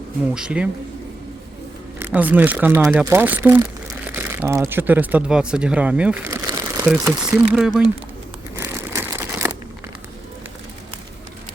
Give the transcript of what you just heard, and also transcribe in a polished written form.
Мушлі. Знижка на ля пасту 420 грамів, 37 гривень.